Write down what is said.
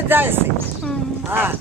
जायसे। हाँ।